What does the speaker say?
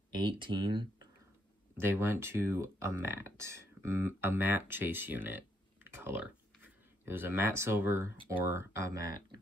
18, they went to a matte chase unit color. It was a matte silver or a matte